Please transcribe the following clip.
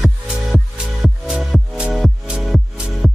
(no speech)